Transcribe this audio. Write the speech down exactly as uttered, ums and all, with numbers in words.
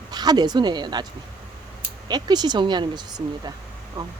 다 내 손해예요, 나중에. 깨끗이 정리하는 게 좋습니다. 어.